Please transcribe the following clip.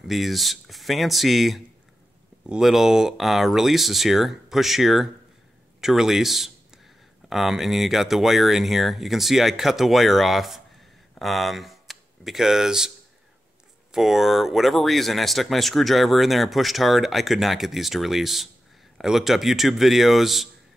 These fancy little releases here, push here to release, and you got the wire in here. You can see I cut the wire off because for whatever reason I stuck my screwdriver in there and pushed hard. I could not get these to release. I looked up YouTube videos.